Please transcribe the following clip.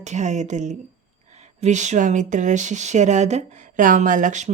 ಅಧ್ಯಾಯದಲ್ಲಿ ವಿಶ್ವಾಮಿತ್ರರ ಶಿಷ್ಯರಾದ ರಾಮ ಲಕ್ಷ್ಮಣ.